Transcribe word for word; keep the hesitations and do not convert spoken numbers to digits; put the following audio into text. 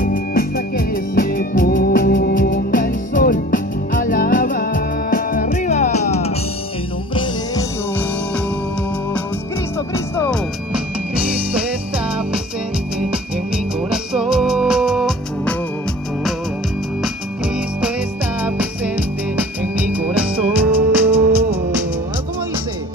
Hasta que se ponga el sol, alaba arriba el nombre de Dios. Cristo, Cristo, Cristo está presente en mi corazón. Oh, oh, oh. Cristo está presente en mi corazón. ¿Cómo dice?